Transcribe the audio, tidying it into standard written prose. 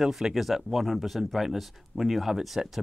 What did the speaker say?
Still flickers at 100% brightness when you have it set to